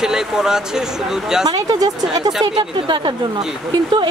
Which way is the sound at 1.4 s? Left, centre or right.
Right.